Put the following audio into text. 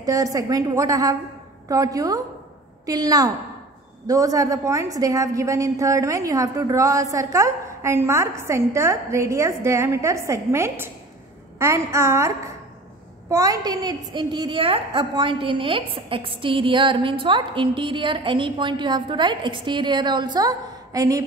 Segment, what I have taught you till now. Those are the points they have given in third main. You have to draw a circle and mark center, radius, diameter, segment, and arc, point in its interior, a point in its exterior. Means what? Interior, any point you have to write, exterior also any.